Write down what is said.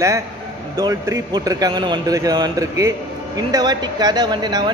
Toll 3 போட்டிருக்காங்கன்னு வந்திருக்கு. இந்த வாட்டி கதை வந்து நான்.